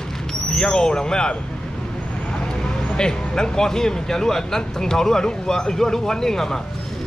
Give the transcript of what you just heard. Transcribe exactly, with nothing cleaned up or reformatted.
二啊五有人欲爱无？欸，咱寒天的物件愈来，咱汤头愈来愈有啊，愈来愈反应啊嘛。